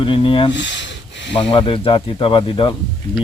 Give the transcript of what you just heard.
Union Bangladesh জাতীয়তাবাদী দল।